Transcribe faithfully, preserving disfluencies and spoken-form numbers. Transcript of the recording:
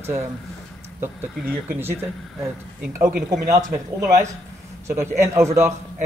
Uh, dat, dat jullie hier kunnen zitten. Uh, in, ook in de combinatie met het onderwijs. Zodat je en overdag